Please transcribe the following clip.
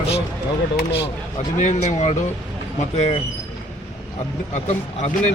17ನೇ ward ಮತ್ತು 18.